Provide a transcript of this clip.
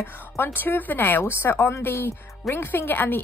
On two of the nails, so on the ring finger and the